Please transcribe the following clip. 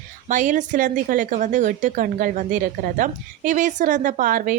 மயில் சிலந்திகளுக்கு வந்து 8 கண்கள் வந்து இருக்கிறது. இவை சிறந்த பார்வை.